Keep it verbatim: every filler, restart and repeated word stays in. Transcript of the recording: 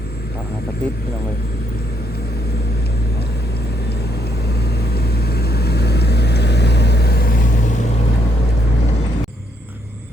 ก็หากระติดพี่น้องเลย